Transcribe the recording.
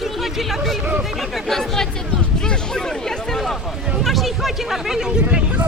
Хаті набили людей. Нас 20 тут Це ж позор для села. У нашій хаті набили людей.